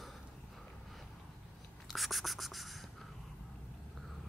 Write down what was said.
(no speech)